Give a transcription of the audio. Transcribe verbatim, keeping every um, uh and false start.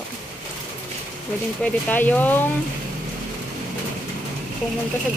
Pwedeng pwede tayong pumunta sa